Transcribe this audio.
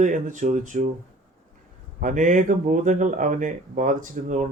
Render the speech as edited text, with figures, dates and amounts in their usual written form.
എന്ന് ചോദിച്ചു. അനേകം ഭൂതങ്ങൾ അവനെ ബാധിച്ചിരുന്നതുകൊണ്ട്.